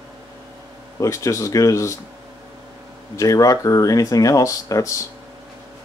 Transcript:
Looks just as good as J-Rock or anything else. That's